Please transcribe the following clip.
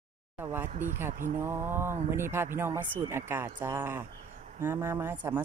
สวัสดีค่ะพี่น้อง มื้อนี้พาพี่น้องมาสูดอากาศจ้า มามามาจ้ะมา